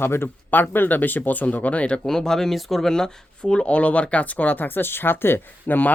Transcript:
একটু পার্পেলটা বেশি পছন্দ করেন, এটা কোনোভাবে মিস করবেন না। ফুল অল ওভার কাজ করা থাকছে, সাথে।